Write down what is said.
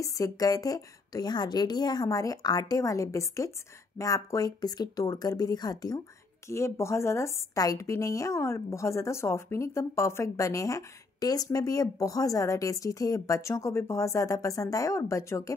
सिक गए थे। तो यहाँ रेडी है हमारे आटे वाले बिस्किट्स। मैं आपको एक बिस्किट तोड़कर भी दिखाती हूँ कि ये बहुत ज़्यादा टाइट भी नहीं है और बहुत ज़्यादा सॉफ्ट भी नहीं, एकदम परफेक्ट बने हैं। टेस्ट में भी ये बहुत ज़्यादा टेस्टी थे, ये बच्चों को भी बहुत ज़्यादा पसंद आए और बच्चों के।